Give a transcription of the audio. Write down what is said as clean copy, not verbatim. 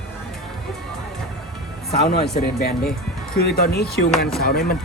สาวน้อยเสด็จแบนเด้คือตอนนี้คิวงานสาวน้อยมัน